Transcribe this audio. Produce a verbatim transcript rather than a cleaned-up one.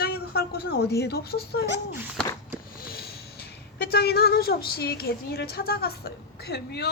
배짱이가 갈 곳은 어디에도 없었어요. 배짱이는 한없이 없이 개미를 찾아갔어요. 개미야.